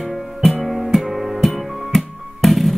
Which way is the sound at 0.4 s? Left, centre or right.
Centre.